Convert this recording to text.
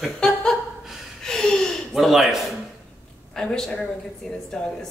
What a life. I wish everyone could see this dog is.